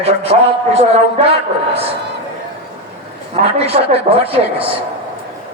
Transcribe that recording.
সব কিছু এরা উজাড় করে গেছে, মাটির সাথে ধসে গেছে।